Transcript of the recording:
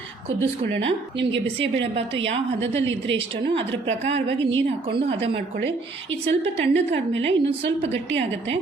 ಕುದಿಸ್ಕೊಳ್ಳೋಣ. ನಿಮಗೆ ಬಿಸಿಬೇಳೆಬಾತು ಯಾವ ಹದದಲ್ಲಿ ಇದ್ದರೆ ಇಷ್ಟನೋ ಅದರ ಪ್ರಕಾರವಾಗಿ ನೀರು ಹಾಕ್ಕೊಂಡು ಹದ ಮಾಡ್ಕೊಳ್ಳಿ. ಇದು ಸ್ವಲ್ಪ ತಣ್ಣಕ್ಕಾದ್ಮೇಲೆ ಇನ್ನೊಂದು ಸ್ವಲ್ಪ ಗಟ್ಟಿ ಆಗುತ್ತೆ.